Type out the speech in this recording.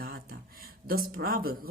До справи.